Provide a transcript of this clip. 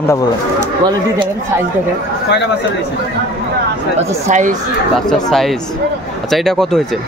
বলেন। কোয়ালিটি দেখেন, সাইজ দেখেন। কয়টা বাচ্চা দিয়েছে? আচ্ছা সাইজ, বাচ্চার সাইজ। আচ্ছা এটা কত হয়েছে?